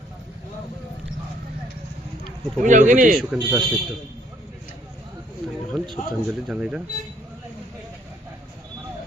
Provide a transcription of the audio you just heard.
উপপৌরপতি সুখেন্দু দাস মিত্র। এখন শ্রদ্ধাঞ্জলি জানাইরা।